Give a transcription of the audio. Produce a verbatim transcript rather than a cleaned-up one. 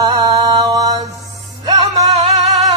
والسماء.